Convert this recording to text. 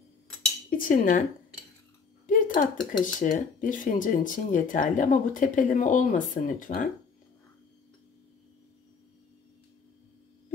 İçinden bir tatlı kaşığı bir fincan için yeterli ama bu tepeleme olmasın lütfen.